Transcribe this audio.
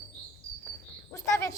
Ustawiać.